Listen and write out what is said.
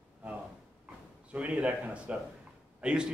So any of that kind of stuff. I used to